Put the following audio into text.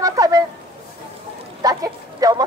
のためだけって思。